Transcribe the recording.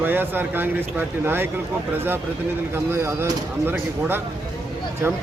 YSR Congress party నాయకులకు, ప్రజాప్రతినిధులకు అందరికీ కూడా.